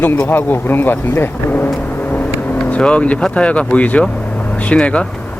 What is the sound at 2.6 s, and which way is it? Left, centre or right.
Speech, centre.